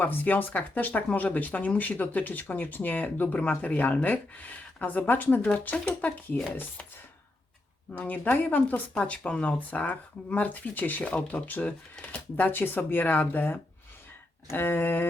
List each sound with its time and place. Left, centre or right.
0.0 s speech: left
5.6 s speech: left
7.9 s speech: left
11.1 s speech: centre
11.4 s speech: left